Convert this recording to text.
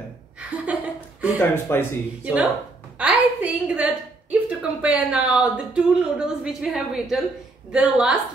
Two times spicy. You know, I think that if to compare now the two noodles which we have eaten, the last